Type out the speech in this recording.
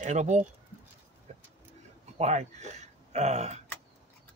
Edible? Why?